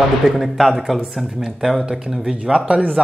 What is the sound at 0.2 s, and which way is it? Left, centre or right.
Speech, centre.